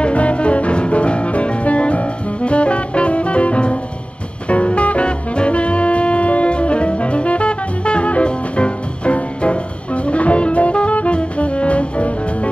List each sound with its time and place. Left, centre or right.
0.0 s music: left